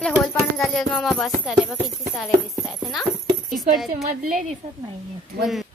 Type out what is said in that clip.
आपले होल पाडून झाले, मामा बस करे. बघ किती सारे दिसत आहेत ना. इकडचे मधले दिसत नाही.